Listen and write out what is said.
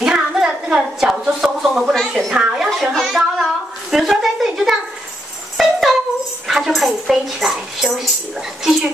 你看啊，那个脚就松松的，不能选它，要选很高的哦。比如说在这里就这样，叮咚，它就可以飞起来休息了，继续。